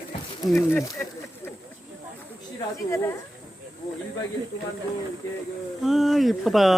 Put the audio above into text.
혹시라도 뭐 1박 2일 동안 뭐 이렇게 아, 이쁘다.